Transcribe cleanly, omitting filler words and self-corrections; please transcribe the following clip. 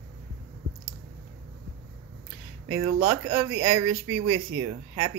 May the luck of the Irish be with you. Happy